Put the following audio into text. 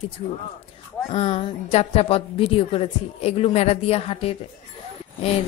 কিছু যাত্রাপথ ভিডিও করেছি। এগুলো মেরাদিয়া হাটের।